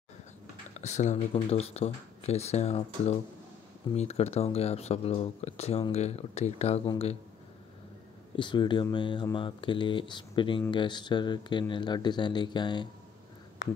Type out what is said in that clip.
अस्सलाम वालेकुम दोस्तों, कैसे हैं आप लोग? उम्मीद करता हूँ कि आप सब लोग अच्छे होंगे और ठीक ठाक होंगे। इस वीडियो में हम आपके लिए स्प्रिंग एस्टर के nail art design लेके आए हैं।